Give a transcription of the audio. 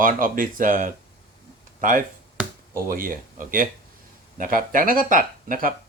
One of this type over here. โอเคนะครับ จากนั้นก็ตัดนะครับ